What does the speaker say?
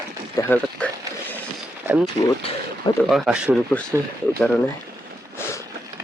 দেখা যাক। এমনি হয়তো কাজ শুরু করছে এই কারণে।